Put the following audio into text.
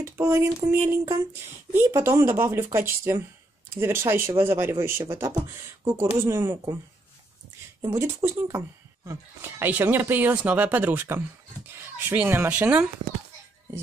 Эту половинку меленько. И потом добавлю в качестве завершающего заваривающего этапа кукурузную муку. И будет вкусненько. А еще у меня появилась новая подружка. Швейная машина.